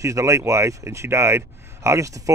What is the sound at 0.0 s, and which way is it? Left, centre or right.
A man's voice, centre.